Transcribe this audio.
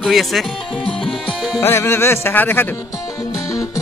কৰি আছে। হয় নাই? চেহেৰা দেখা দিওঁ।